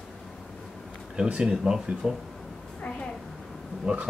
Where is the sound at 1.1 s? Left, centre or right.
Centre.